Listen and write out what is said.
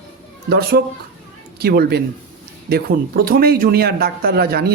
দর্শক, কি বলবেন? দেখুন, প্রথমেই জুনিয়র ডাক্তাররা জানিয়ে